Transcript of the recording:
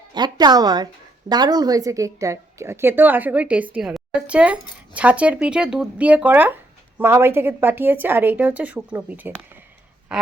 একটা আমার। দারুণ হয়েছে কেকটা, খেতেও আশা করি টেস্টি হবে। হচ্ছে ছাঁচের পিঠে দুধ দিয়ে করা, মা বাড়ি থেকে পাঠিয়েছে। আর এইটা হচ্ছে শুকনো পিঠে।